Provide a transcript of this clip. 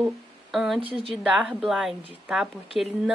Antes de dar blind, tá? Porque ele